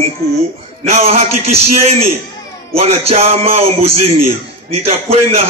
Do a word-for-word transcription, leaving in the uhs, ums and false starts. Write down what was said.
Mkuu, na wahakikishieni wanachama wa Mbuzini nitakwenda.